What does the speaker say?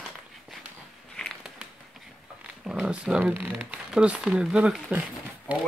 Ona se da mi prsti ne drhte. Ovo.